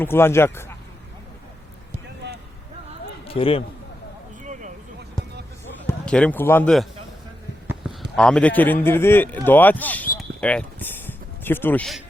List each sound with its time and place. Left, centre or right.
0.0 s a man's voice: centre
3.2 s speech: left
6.1 s a man's voice: centre
8.1 s a man's voice: centre
10.2 s a sound: centre